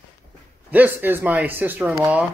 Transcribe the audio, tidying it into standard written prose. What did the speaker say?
This is my sister-in-law.